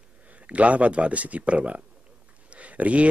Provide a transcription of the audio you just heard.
Glava 21.